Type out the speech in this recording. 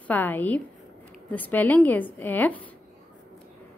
5. The spelling is F.